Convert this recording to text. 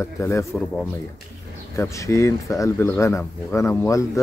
3400. كبشين في قلب الغنم وغنم والدة.